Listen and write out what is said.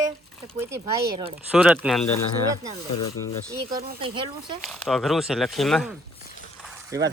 તો કોઈથી ભાઈ રડે. સુરતની અંદર ને, હા. સુરતની અંદર. સુરતની અંદર. એ કરવું કઈ હેલું છે? તો અઘરું છે લખીમાં. એ વાત.